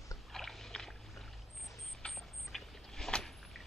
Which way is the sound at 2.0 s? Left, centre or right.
Centre.